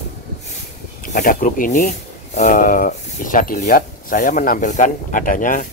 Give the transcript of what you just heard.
Pada grup ini bisa dilihat saya menampilkan adanya